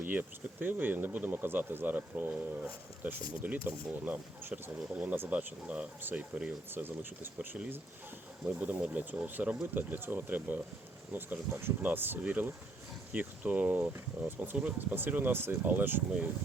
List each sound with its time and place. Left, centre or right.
0.0 s speech: centre